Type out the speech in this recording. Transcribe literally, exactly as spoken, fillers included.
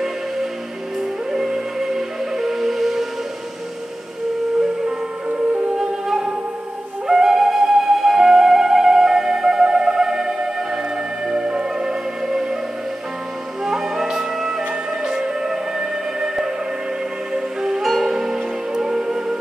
(no speech)